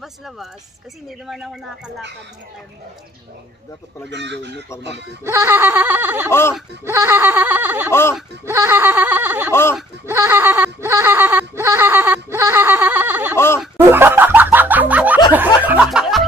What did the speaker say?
Labas-labas. Kasi hindi naman ako nakakalakad ng time na yun. Dapat pala ganun gawin mo para mamatay ka. Oh! Oh! Oh! Oh!